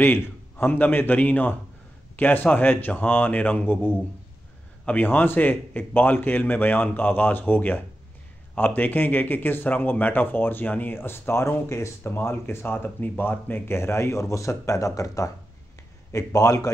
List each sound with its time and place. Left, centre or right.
0.0 s a man's voice: left